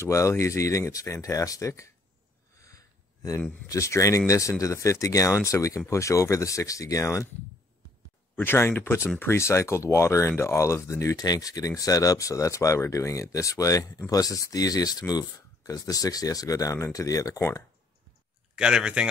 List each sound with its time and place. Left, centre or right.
0.0 s speech: left
2.6 s a sound: left
3.6 s speech: left
8.4 s speech: left
18.6 s speech: centre